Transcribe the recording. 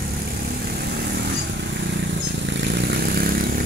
(no speech)